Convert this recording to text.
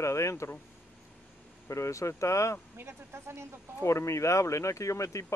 Adentro. Pero eso está Mira, te está saliendo todo. Formidable. No es que yo metí.